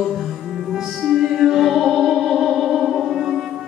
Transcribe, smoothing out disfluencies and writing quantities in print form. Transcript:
Ilusión.